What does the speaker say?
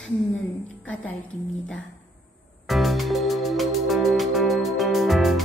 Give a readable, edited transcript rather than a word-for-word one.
찾는 까닭입니다.